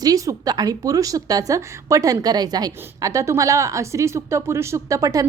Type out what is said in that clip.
स्त्रीसूक्त आणि पुरुष सूक्ताचं पठण करायचं आहे. आता तुम्हाला स्त्रीसूक्त पुरुष सूक्त पठण.